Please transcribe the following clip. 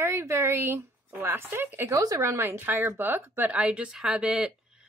Very, very elastic. It goes around my entire book, but I just have it